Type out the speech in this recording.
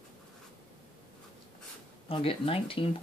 I'll get 19.